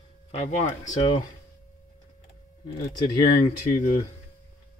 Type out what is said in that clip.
5 watt. So it's adhering to the